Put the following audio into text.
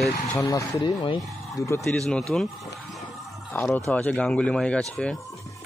ঝর্ণাশ্রী mic 230 নতুন, আরও তো আছে গাঙ্গুলি মাইক আছে।